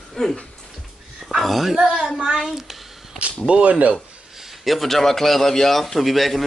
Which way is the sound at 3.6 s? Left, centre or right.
Right.